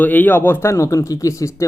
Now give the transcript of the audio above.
তো এই অবস্থায় নতুন কী কী সিস্টেম